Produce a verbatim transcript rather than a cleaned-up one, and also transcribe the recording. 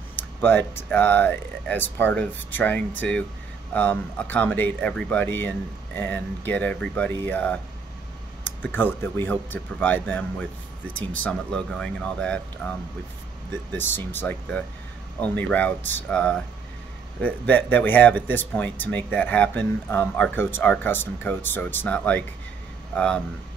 But uh, as part of trying to um, accommodate everybody and, and get everybody uh, the coat that we hope to provide them with the Team Summit logoing and all that, um, we've th- this seems like the only route uh, that, that we have at this point to make that happen. Um, our coats are custom coats, so it's not like um,